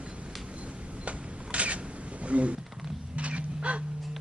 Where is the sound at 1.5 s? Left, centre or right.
Right.